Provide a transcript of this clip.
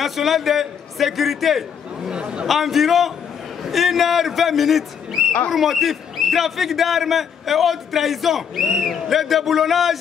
National de sécurité, environ 1h20 minutes, pour motif trafic d'armes et haute trahison. Le déboulonnage.